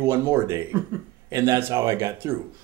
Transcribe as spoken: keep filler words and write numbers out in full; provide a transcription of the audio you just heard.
One more day. And that's how I got through.